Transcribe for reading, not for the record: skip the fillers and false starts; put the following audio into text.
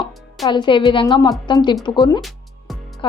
కలిసే విధంగా మొత్తం తిప్పుకొని.